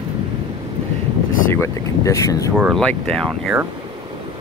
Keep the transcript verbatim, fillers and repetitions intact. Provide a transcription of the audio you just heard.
To see what the conditions were like down here.